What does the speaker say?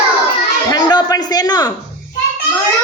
ઠંડો પણ શેનો?